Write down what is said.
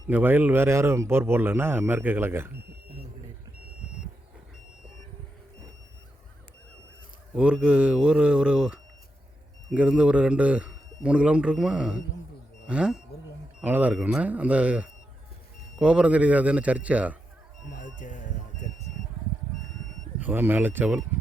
இங்கே வயல் வேறு யாரும் போர் போடலன்னா மேற்கே கிழக்க. ஊருக்கு ஊர் ஒரு இங்கேருந்து ஒரு 2-3 கிலோமீட்டர் இருக்குமா? ஆ, அவ்வளோதான் இருக்கும்ண்ணா. அந்த கோபுரம் தெரியுது, அது என்ன சர்ச்சா? அதான் மேலச்செவல்.